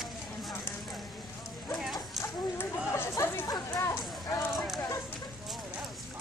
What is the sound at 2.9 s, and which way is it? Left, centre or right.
Chatter, left.